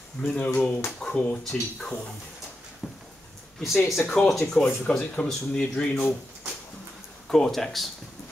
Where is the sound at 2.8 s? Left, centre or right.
Centre.